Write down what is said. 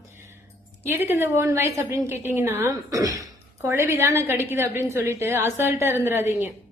எதுக்கு இந்த own voice அப்படின்னு கேட்டீங்கன்னா, குழவி தானே கடிக்குது அப்படின்னு சொல்லிட்டு அசால்ட்டா இருந்துடாதீங்க.